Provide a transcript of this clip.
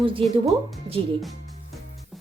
দিয়ে দেবো জিরে।